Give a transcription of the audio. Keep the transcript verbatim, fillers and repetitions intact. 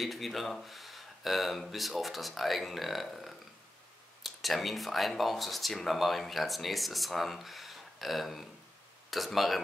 Wieder, äh, bis auf das eigene Terminvereinbarungssystem, da mache ich mich als nächstes dran. Ähm, das mache